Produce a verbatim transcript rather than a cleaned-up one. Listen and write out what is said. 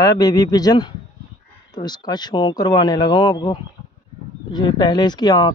है baby pigeon, तो इसका शौक करवाने लगा हूँ आपको। ये पहले इसकी आँख।